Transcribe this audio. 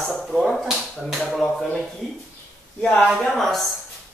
Massa pronta, para mim estar colocando aqui, e a argamassa.